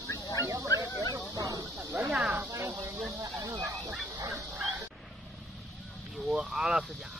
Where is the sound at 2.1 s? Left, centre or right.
Centre.